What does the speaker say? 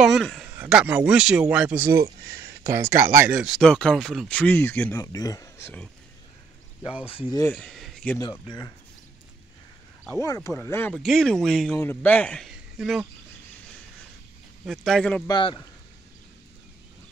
On it. I got my windshield wipers up because it's got like that stuff coming from the trees getting up there. So y'all see that getting up there. I want to put a Lamborghini wing on the back, you know. Been thinking about it.